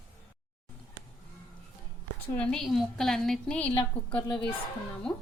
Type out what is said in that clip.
చూడండి, ఈ ముక్కలన్నిటినీ ఇలా కుక్కర్లో వేసుకున్నాము.